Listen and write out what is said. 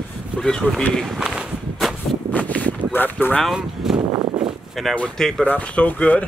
So this would be wrapped around, and I would tape it up so good.